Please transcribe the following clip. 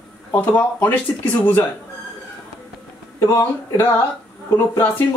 অথবা অনিশ্চিত কিছু বোঝায় এবং এটা কোনো প্রাচীন।